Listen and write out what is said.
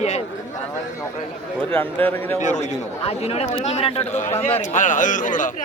ഒരു രണ്ടിറങ്ങിന. അർജുനോട് കുറ്റിമ രണ്ടോട്ട് തുപ്പാൻ പറയും. അല്ലടാ, അത് തീർക്കൂടാ.